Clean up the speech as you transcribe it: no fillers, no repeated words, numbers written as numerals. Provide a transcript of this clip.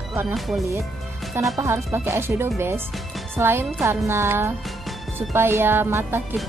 Warna kulit. Kenapa harus pakai eyeshadow base? Selain karena supaya mata kita